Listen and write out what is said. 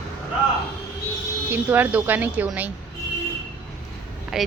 কিন্তু আর দোকানে কেউ নাই। আর।